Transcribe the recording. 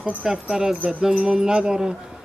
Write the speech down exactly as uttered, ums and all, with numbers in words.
خوب کفتر است، در دم مم نداره.